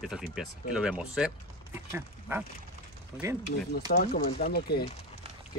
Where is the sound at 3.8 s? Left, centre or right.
Left.